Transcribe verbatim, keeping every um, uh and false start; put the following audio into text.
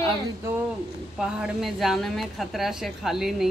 अभी तो पहाड़ में जाने में खतरा से खाली नहीं।